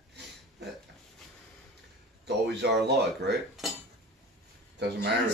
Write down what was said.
It's always our luck, right? Doesn't matter.